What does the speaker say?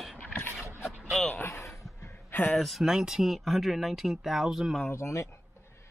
Oh, has 119,000 miles on it.